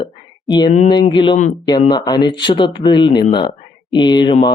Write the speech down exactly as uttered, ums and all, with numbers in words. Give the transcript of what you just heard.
എന്നെങ്കിലും എന്ന അനിശ്ചിതത്വത്തിൽ നിന്ന് ഏഴ്.